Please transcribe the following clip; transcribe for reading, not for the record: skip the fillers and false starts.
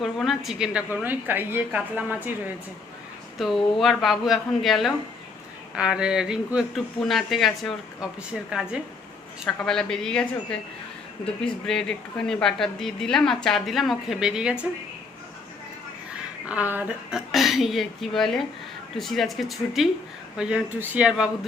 করবো না, চিকেনটা করবো না, ওই ইয়ে কাতলা মাছই রয়েছে। তো ও আর বাবু এখন গেল, আর রিঙ্কু একটু পুনাতে গেছে ওর অফিসের কাজে, সকালবেলা বেরিয়ে গেছে। ওকে দু পিস ব্রেড একটুখানি বাটার দিয়ে দিলাম আর চা দিলাম, ও খেয়ে বেরিয়ে গেছে। আর ইয়ে কি বলে, টুসির আজকে ছুটি, ওই জন্য টুসি আর বাবু।